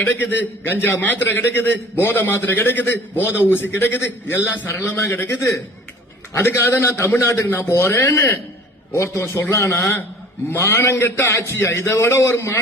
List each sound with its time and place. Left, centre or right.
0.0 s a man's voice: left